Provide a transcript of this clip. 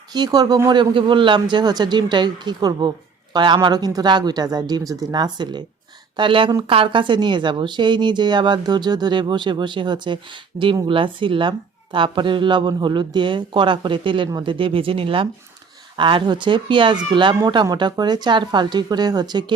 কি করব, মরিয়মকে বললাম যে হচ্ছে ডিমটা কি করব, কয় আমারও কিন্তু রাগ উইটা যায় ডিম যদি না ছিলে, তাহলে এখন কার কাছে নিয়ে যাব। সেই নিজেই আবার ধৈর্য ধরে বসে বসে হচ্ছে ডিমগুলা ছিললাম। তারপরে লবণ হলুদ দিয়ে কড়া করে তেলের মধ্যে দিয়ে ভেজে নিলাম। আর হচ্ছে পেঁয়াজগুলা মোটা মোটা করে চার ফালটি করে হচ্ছে।